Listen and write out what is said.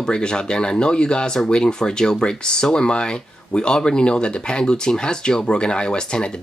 Jailbreakers out there, and I know you guys are waiting for a jailbreak, so am I. We already know that the Pangu team has jailbroken iOS 10 at the